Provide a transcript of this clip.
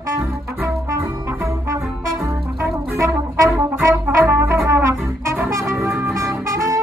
(no speech)